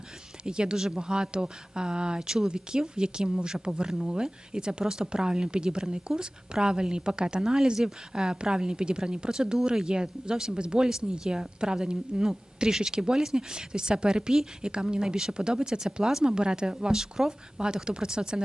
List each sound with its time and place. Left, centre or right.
0.4 s speech: centre